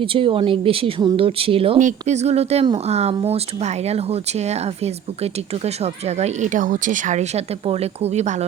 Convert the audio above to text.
কিছুই অনেক বেশি সুন্দর ছিল। নেক পিসগুলোতে মোস্ট ভাইরাল হচ্ছে ফেসবুকে, টিকটকে সব জায়গায়। এটা হচ্ছে শাড়ির সাথে পরলে খুবই ভালো।